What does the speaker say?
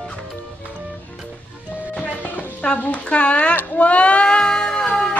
Kita buka. Wow.